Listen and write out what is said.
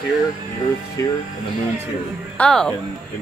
Here, the Earth's here, and the moon's here. Oh. And in